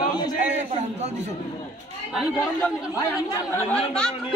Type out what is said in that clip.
আমি গরম জল ভাই, আমি।